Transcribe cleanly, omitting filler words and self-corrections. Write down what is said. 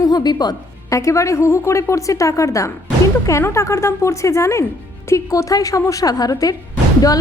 বিপদ, একেবারে হু হু করে পড়ছে টাকার দাম। কিন্তু কেন টাকার দাম পড়ছে জানেন? ঠিক কোথায় সমস্যা ভারতের? ডলার।